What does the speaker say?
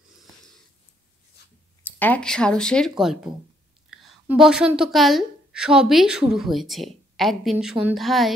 এক সারসের গল্প। বসন্তকাল সবে শুরু হয়েছে। একদিন সন্ধ্যায়।